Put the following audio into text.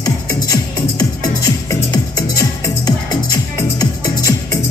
7, 8, 9, 10, 11, 12, 13, 14.